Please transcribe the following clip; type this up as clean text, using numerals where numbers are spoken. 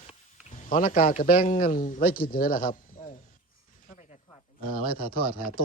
ของอากาศกับแบ่งกันไว้กินอยู่ได้แหละครับ เออเข้าไปกระทอด ไว้ถ่าทอดถ่าต้ม